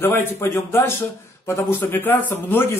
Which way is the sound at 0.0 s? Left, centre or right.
Left.